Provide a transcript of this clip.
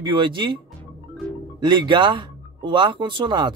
BYD, ligar o ar-condicionado.